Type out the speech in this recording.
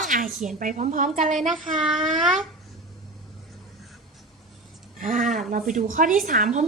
เขียนไปพร้อมๆกันเลยนะคะ เราไปดูข้อที่ 3 พ